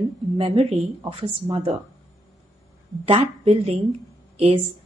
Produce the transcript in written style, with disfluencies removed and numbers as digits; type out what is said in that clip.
Memory of his mother. That building is